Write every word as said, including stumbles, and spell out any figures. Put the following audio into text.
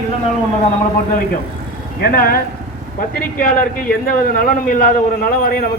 இல்லைனாலும் ஒன்று தான் நம்மளை பொறுத்த வரைக்கும். ஏன்னா பத்திரிகையாளருக்கு எந்த வித நலனும் இல்லாத ஒரு நல வாரியம் நமக்கு.